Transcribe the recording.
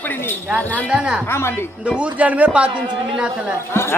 நீ யார்? நான் தானே? ஆமாண்டி. இந்த ஊர் ஜனமே பார்த்து மின்னாத்துல.